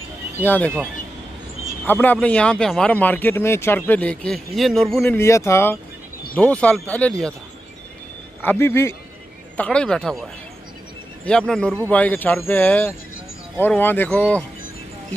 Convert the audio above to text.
यहाँ देखो, अपना अपने यहाँ पे हमारा मार्केट में चारपाई लेके, ये नोरबू ने लिया था, 2 साल पहले लिया था, अभी भी तकड़ा ही बैठा हुआ है। ये अपना नोरबू भाई का चारपाई है। और वहाँ देखो।